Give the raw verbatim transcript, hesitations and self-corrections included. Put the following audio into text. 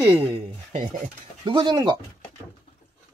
누구 주는 거?